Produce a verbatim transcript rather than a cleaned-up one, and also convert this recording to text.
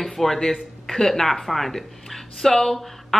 For this, could not find it. So.